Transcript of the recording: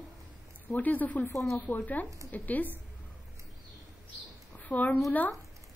What is the full form of Fortran? It is Formula.